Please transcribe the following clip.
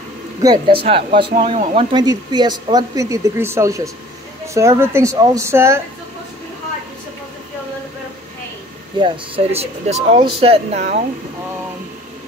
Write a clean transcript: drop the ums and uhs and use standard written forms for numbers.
Good, that's hot. What's one you want? 120 PS, 120 degrees Celsius. So everything's all set. It's supposed to be hot. You're supposed to feel a little bit of pain. Yes, so it's all set now.